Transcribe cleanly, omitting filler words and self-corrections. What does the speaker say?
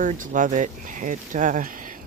Birds love it. It